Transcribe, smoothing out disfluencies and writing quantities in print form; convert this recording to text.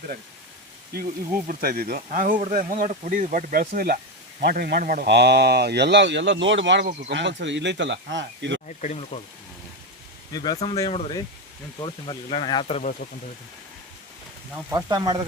ಈಗ ಈಗ ಹೂ ಬಿಡ್ತಾ ಇದ್ದಿದ್ದು. ಹಾಂ, ಹೂ ಬಿಡ್ತದೆ. ಮುಂದೆ ಒಟ್ಟು ಕುಡಿ, ಬಟ್ ಬೆಳೆಸೋದಿಲ್ಲ. ಮಾಡಿ ಮಾಡಿ ಮಾಡು. ಎಲ್ಲ ಎಲ್ಲ ನೋಡಿ ಮಾಡ್ಬೇಕು ಕಂಪಲ್ಸರಿ. ಇಲ್ಲೈತಲ್ಲ. ಹಾಂ, ಇದು ಹೈಟ್ ಕಡಿಮೆ ಮಾಡ್ಕೊಳ್ಳೋದು. ನೀವು ಬೆಳ್ಸೋ ಮುಂದೆ ಏನು ಮಾಡಿದ್ರಿ? ನೀವು ತೋರಿಸ್ತೀನಿ ಬರ್ಲಿ. ಇಲ್ಲ, ನಾ ಯಾವ ಥರ ಬೆಳೆಸ್ಬೇಕು ಅಂತ ಹೇಳ್ತೀನಿ. ನಾವು ಫಸ್ಟ್ ಟೈಮ್ ಮಾಡಿದಾಗ.